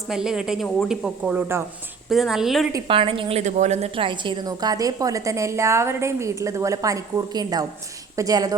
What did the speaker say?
Smell കേട്ട് കഴിഞ്ഞാൽ ഓടിപ്പൊക്കോളൂ കേട്ടോ. അപ്പോൾ ഇത് നല്ലൊരു ടിപ്പാണ്, നിങ്ങൾ ഇതുപോലെ ഒന്ന് ട്രൈ ചെയ്ത് നോക്കുക. അതേപോലെ തന്നെ എല്ലാവരുടെയും വീട്ടിൽ ഇതുപോലെ പനിക്കൂർക്ക ഉണ്ടാവും. ഇപ്പോൾ ജലദോഷം.